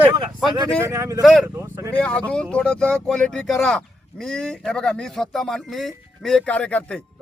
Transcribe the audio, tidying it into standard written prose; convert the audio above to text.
पण तुम्ही ठिकाणी आम्ही लक्ष सर, देतो, सगळ्या ठिकाणी तुम्ही अजून बघतो. थोडस क्वालिटी करा. मी हे बघा, मी स्वतः मी एक कार्यकर्ते.